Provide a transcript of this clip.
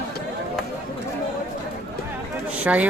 শাহি।